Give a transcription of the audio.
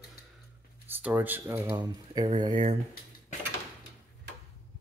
Storage area here.